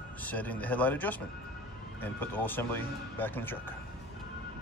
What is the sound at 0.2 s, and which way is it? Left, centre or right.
Speech, centre.